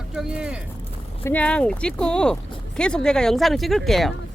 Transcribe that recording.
그냥 찍고 계속 내가 영상을 찍을게요.